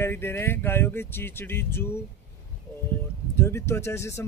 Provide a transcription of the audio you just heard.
दे रहे हैं गायों के चीचड़ी, जू और जो भी त्वचा से।